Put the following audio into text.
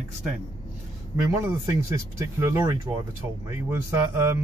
Extent. I mean, one of the things this particular lorry driver told me was that